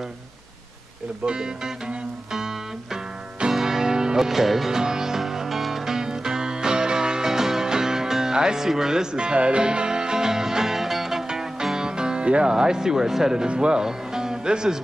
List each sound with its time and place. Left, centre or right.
1.2 s speech: right
2.3 s music: centre
4.3 s music: centre
4.7 s music: centre
9.1 s music: right; by 11.2 s centre
11.8 s music: right
12.3 s speech: right
12.5 s speech: right
13.5 s speech: right
13.7 s music: right